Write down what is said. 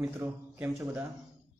મિત્રો, કેમ છો બધા?